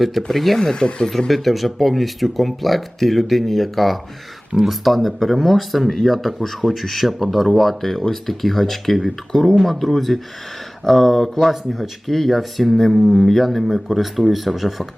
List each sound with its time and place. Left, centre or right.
0.2 s speech: centre
0.6 s speech: left
1.3 s speech: centre
9.3 s speech: centre
12.7 s speech: centre